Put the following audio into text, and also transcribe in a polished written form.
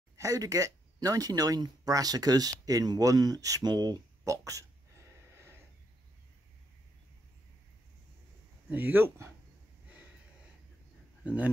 How to get 99 brassicas in one small box. There you go. And then